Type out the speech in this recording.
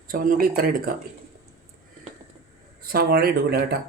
ചുവന്നുള്ളി ഇത്ര എടുക്കാം. സവാള ഇടൂല കേട്ടോ.